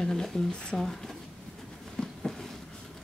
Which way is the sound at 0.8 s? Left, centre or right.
Centre.